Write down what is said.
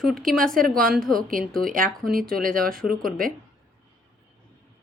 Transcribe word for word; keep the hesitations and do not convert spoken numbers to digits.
শুটকি মাছের গন্ধ কিন্তু এখনই চলে যাওয়া শুরু করবে।